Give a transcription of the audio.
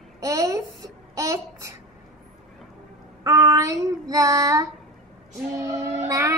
Is it on the